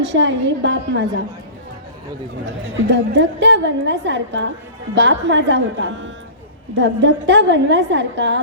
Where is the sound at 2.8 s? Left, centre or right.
Right.